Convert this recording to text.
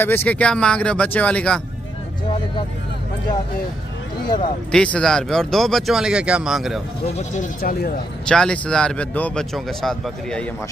अब इसके क्या मांग रहे हो बच्चे वाली का? बच्चे वाले का 30,000। 30,000 रुपये। और दो बच्चों वाले का क्या मांग रहे हो? दो बच्चे 40,000। 40,000 रुपये दो बच्चों के साथ बकरी आई है।